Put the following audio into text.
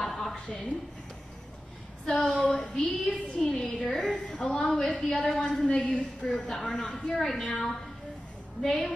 Auction. So these teenagers, along with the other ones in the youth group that are not here right now, they